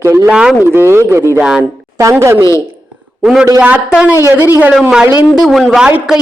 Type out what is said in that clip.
எல்லாம் இதே கதிதான். தங்கமே, உன்னுடைய அத்தனை எதிரிகளும் அழிந்து உன் வாழ்க்கை.